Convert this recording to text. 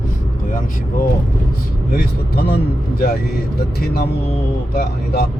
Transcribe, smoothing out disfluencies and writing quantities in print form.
고양시고, 여기서부터는 이제 이 느티나무가 아니라.